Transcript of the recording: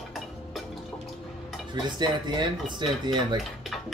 Should we just stand at the end? Let's stand at the end, like.